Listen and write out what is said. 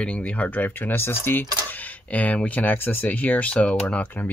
The hard drive to an SSD, and we can access it here, so we're not going to be